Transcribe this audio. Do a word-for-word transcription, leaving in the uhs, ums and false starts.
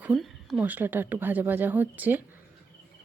এখন মশলাটা একটু ভাজা ভাজা হচ্ছে।